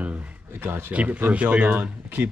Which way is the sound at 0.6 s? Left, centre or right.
Right.